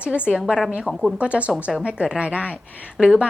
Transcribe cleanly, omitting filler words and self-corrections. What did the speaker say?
ชื่อเสียงบารมีของคุณก็จะส่งเสริมให้เกิดรายได้ หรือบาง